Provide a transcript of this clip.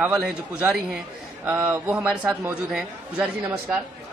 रावल हैं, जो पुजारी हैं, वो हमारे साथ मौजूद हैं। पुजारी जी नमस्कार।